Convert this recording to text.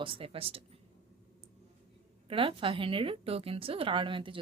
వస్తాయి. ఫస్ట్ ఇక్కడ 500 టోకెన్స్ రావడం అయితే.